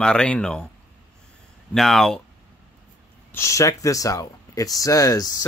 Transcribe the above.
Mareno. Now, check this out. It says